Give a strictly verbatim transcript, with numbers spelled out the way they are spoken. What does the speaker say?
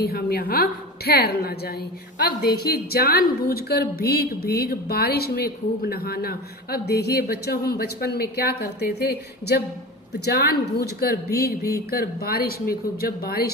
हम यहाँ ठहर ना जाएं। अब देखिए, जानबूझकर भीग भीग बारिश में खूब नहाना। अब देखिए बच्चों, हम बचपन में क्या करते थे, जब जानबूझकर भीग भीग कर बारिश में खूब, जब बारिश।